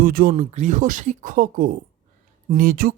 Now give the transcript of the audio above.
দুজন গৃহশিক্ষকও নিযুক্ত।